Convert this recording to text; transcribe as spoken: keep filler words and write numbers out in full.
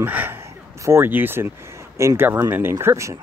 for use in, in government encryption.